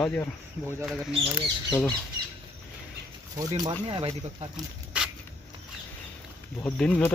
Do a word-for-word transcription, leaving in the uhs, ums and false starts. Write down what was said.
आज यार। बहुत ज़्यादा गर्मी है भाई। चलो। बहुत दिन बाद नहीं आया भाई दीपक पार्क में। बहुत दिन।